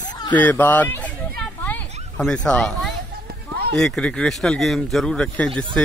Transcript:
के बाद हमेशा एक रिक्रिएशनल गेम जरूर रखें जिससे।